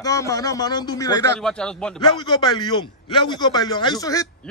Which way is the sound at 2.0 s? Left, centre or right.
Centre.